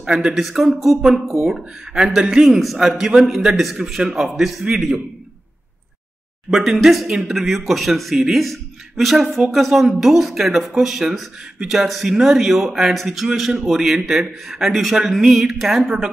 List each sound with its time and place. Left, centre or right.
0.0 s a man's voice: centre
0.4 s a man's voice: centre
2.4 s a man's voice: centre
3.7 s a man's voice: centre
6.5 s a man's voice: centre